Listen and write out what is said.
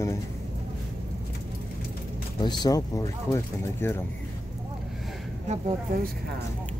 They sell pretty quick when they get them. How about those kind?